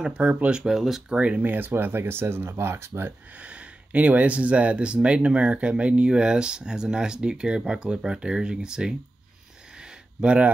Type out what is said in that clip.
Of purplish, but it looks gray to me. That's what I think it says on the box. But anyway, this is made in America, made in the U.S. Has a nice deep carry buckle up right there, as you can see. But